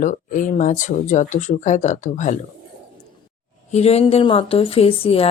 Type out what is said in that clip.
এই মাছও যত শুকায় তত ভালো। হিরোইনদের মতো ফেসিয়াল।